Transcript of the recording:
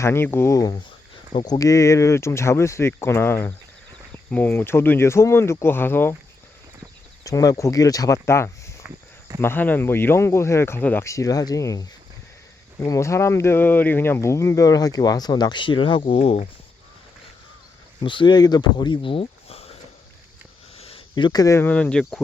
다니고 고기를 좀 잡을 수 있거나 뭐 저도 이제 소문 듣고 가서 정말 고기를 잡았다 막 하는 뭐 이런 곳에 가서 낚시를 하지, 이거 뭐 사람들이 그냥 무분별하게 와서 낚시를 하고 뭐 쓰레기도 버리고 이렇게 되면은 이제.